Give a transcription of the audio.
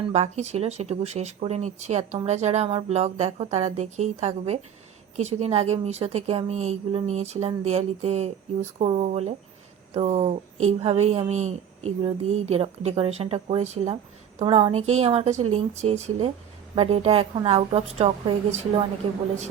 বাকি ছিল সেটুকু শেষ করে নিচ্ছি। আর তোমরা যারা আমার ব্লগ দেখো তারা দেখেই থাকবে, কিছুদিন আগে মিশো থেকে আমি এইগুলো নিয়েছিলাম দেয়ালিতে ইউজ করব বলে। তো এইভাবেই আমি এগুলো দিয়েই ডেকোরেশনটা করেছিলাম। তোমরা অনেকেই আমার কাছে লিঙ্ক চেয়েছিলে, বাট এটা এখন out of stock হয়ে গেছিলো, অনেকে বলেছিল।